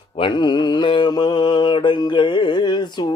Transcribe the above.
வண்ண மாடங்கள்.